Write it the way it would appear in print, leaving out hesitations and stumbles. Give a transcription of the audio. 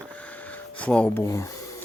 Слава Богу.